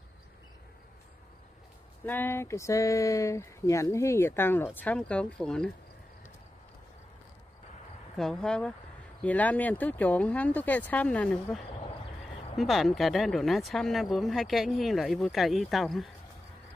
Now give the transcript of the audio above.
Naaiv ga'sie nyanc hingh yietc dangh lorqc camv gau mv fungc naaiv. Gaux huaav wuov, yietc laanh mienh duqv jorngx hnangv, duqv gaeqv camv naaiv. Mv baac gaax ndongc naaiv camv naaiv mbuo mv haih gaeqv hingh lorqc, yie mbuo ganh i dauh hnangv.